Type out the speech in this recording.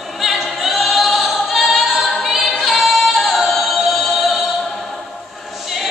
Imagine all the people.